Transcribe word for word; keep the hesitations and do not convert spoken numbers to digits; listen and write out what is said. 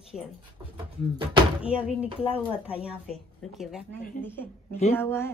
देखिए ये अभी निकला हुआ था यहाँ पे, रुकिए बैक नहीं देखिए निकला हुआ है।